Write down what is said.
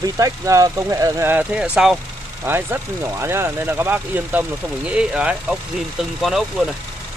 Vitec công nghệ thế hệ sau. Đấy, rất nhỏ nhá, nên là các bác yên tâm là không phải nghĩ. Đấy, ốc zin từng con ốc luôn này.